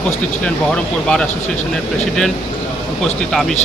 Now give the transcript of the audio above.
উপস্থিত ছিলেন বহরমপুর বার অ্যাসোসিয়েশনের প্রেসিডেন্ট, উপস্থিত আমি।